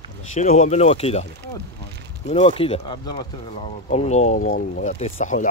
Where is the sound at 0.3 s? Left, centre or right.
Left.